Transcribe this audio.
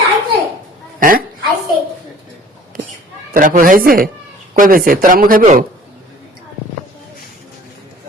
হ্যাঁ, তোরা আপু খাইছে? কই পাইছে? তোর আম্মু খাইবো?